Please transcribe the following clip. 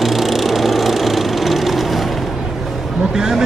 Mutta.